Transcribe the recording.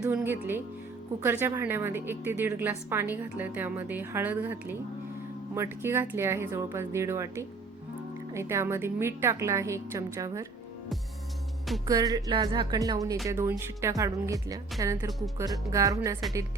धुवून घेतले. कुकरच्या भांड्यामध्ये 1 ते 1.5 ग्लास पाणी घातलं, त्यामध्ये हळद घातली, मटकी घातली आहे जवळपास 1.5 वाटी आणि त्यामध्ये मीठ टाकलं आहे 1 चमचाभर. कुकरला झाकण लावून याच्या 2 शिट्ट्या काढून घेतल्या. त्यानंतर कुकर गार होण्यासाठी.